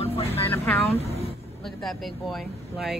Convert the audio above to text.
$1.49 a pound. Look at that big boy.